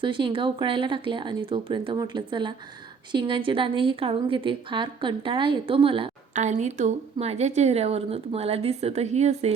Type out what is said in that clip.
So शेंगा उकळायला टाकल्या आणि तोपर्यंत म्हटलं चला शेंगांचे दाणेही काढून घेते. फार कंटाळा येतो मला आणि तो माझ्या चेहऱ्यावरनं तुम्हाला दिसतही असेल.